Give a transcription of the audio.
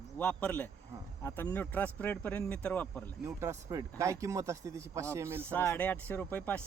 वापरलं. आता Nutra spread पर्यंत मी तर वापरलं. न्यूट्रा स्प्रेड काय किंमत असते त्याची? 500 ml? 850 रुपये, 500.